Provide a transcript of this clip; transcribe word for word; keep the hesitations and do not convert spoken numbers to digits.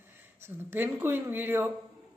So இந்த பெண் queen video.